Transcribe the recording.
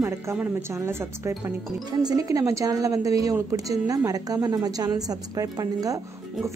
மறக்காமல் நம்ம சேனலை சப்ஸ்கிரைப் பண்ணிக்கோங்க. ஃப்ரெண்ட்ஸ், இன்றைக்கி நம்ம சேனலில் வந்த வீடியோ உங்களுக்கு பிடிச்சிருந்தா மறக்காமல் நம்ம சேனல் சப்ஸ்கிரைப் பண்ணுங்கள். உங்கள்